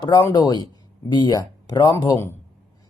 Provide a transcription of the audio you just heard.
ร้องโดยเบียร์พร้อมพงษ์